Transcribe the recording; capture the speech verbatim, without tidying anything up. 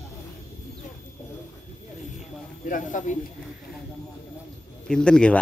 Pirang sapi? Pinten nggih, Pak?